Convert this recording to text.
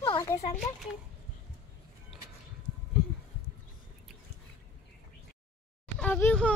मामा के साथ जाते हैं। अभी हो।